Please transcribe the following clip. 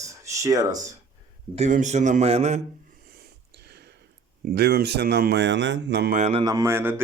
Ще раз. Дивимося на мене. Дивимося на мене, на мене, на мене.